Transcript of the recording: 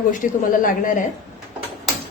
गोष्टी तुम्हाला लागणार आहेत.